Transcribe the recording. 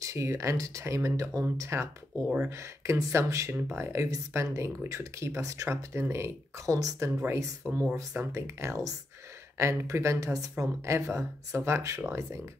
To entertainment on tap or consumption by overspending, which would keep us trapped in a constant race for more of something else and prevent us from ever self-actualizing.